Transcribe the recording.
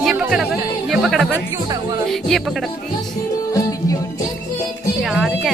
ये पकड़ा पर, ये पकड़ा पर, ये पकड़ा प्लीज। यार क्या।